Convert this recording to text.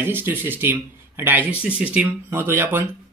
Digestive system. Digestive system महत्त्वाचे आपण.